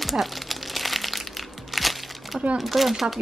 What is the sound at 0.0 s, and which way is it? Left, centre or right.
Crumpling, centre.